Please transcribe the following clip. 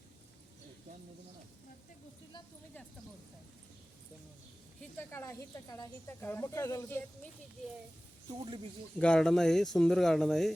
प्रत्येक गोष्टीला तुम्ही जास्त बोलताय. हिथं काढा, हिथं काढा, हिथं काढा. मग काय झालं? मी बिझी आहे. तू कुठली बिझी? गार्डन आहे, सुंदर गार्डन आहे.